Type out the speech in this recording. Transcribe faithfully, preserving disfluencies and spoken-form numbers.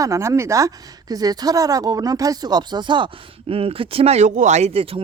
원 합니다. 그래서 철화라고는 팔 수가 없어서 음 그치만 요거 아이들 정말.